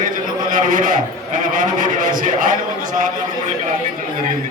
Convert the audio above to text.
చిన్నప్ప గారు కూడా ఆయన రామకోటి రాసి ఆయన వంతు సహకారం కూడా ఇక్కడ అందించడం జరిగింది.